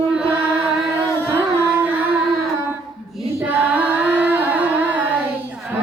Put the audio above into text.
উপাসনা গীতায়।